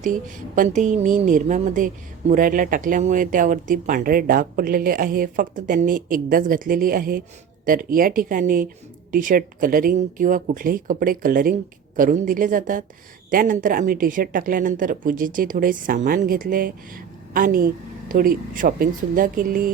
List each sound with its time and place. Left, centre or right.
0.0 s a woman's voice: right